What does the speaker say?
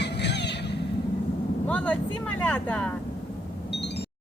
Молодці, малята!